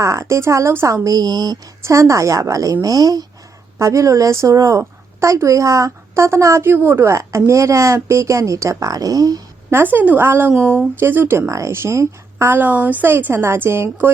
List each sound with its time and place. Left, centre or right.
0.0 s speech: right
1.0 s a woman's voice: right
1.8 s speech: right
2.8 s speech: right
3.8 s speech: right
9.6 s a woman's voice: right
12.5 s a woman's voice: right